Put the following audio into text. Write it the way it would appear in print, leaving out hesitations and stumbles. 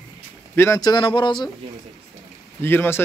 Bu yerda necha dona bor hozir? 28 tane. 28.